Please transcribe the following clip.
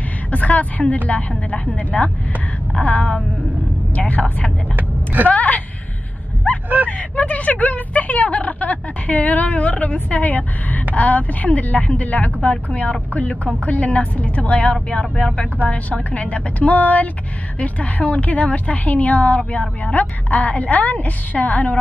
بس خلاص الحمد لله الحمد لله الحمد لله، يعني خلاص الحمد لله. ما أدري إيش أقول، مستحيه مرة يا رامي، مرة مستحيه. فالحمد لله الحمد لله، عقبالكم يا رب كلكم، كل الناس اللي تبغى يا رب يا رب يا رب عقبال ان شاء الله يكون عندها بيت ملك ويرتاحون كذا مرتاحين يا رب يا رب يا رب. الآن إيش أنا.